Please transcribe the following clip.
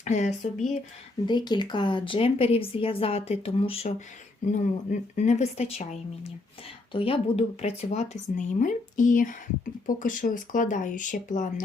Собі декілька джемперів зв'язати, тому що, ну, не вистачає мені. То я буду працювати з ними і поки що складаю ще план.